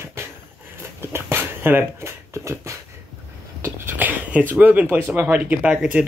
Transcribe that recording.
It's really been placed on my heart to get back into